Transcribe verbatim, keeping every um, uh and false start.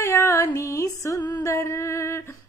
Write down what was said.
यानी सुंदर।